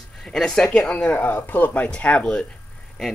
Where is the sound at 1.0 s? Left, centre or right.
Left.